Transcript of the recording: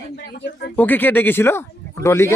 ওকে কে ডেকেছিল ডলিকে?